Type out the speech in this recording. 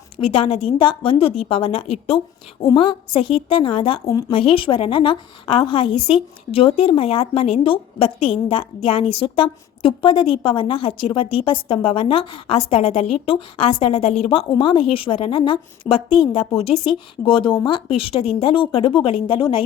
ವಿಧಾನದಿಂದ ಒಂದು ದೀಪವನ್ನು ಇಟ್ಟು ಉಮಾ ಸಹಿತನಾದ ಮಹೇಶ್ವರನನ್ನು ಆವಾಹಿಸಿ ಜ್ಯೋತಿರ್ಮಯಾತ್ಮನೆಂದು ಭಕ್ತಿಯಿಂದ ಧ್ಯಾನಿಸುತ್ತಾ ತುಪ್ಪದ ದೀಪವನ್ನು ಹಚ್ಚಿರುವ ದೀಪಸ್ತಂಭವನ್ನು ಆ ಸ್ಥಳದಲ್ಲಿಟ್ಟು ಆ ಸ್ಥಳದಲ್ಲಿರುವ ಉಮಾಮಹೇಶ್ವರನನ್ನು ಭಕ್ತಿಯಿಂದ ಪೂಜಿಸಿ ಗೋಧೂಮ ಪಿಷ್ಟದಿಂದಲೂ ಕಡುಬುಗಳಿಂದಲೂ.